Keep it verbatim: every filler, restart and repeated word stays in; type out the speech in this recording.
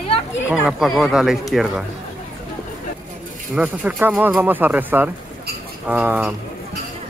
Con la pagoda a la izquierda. Nos acercamos, vamos a rezar. Uh,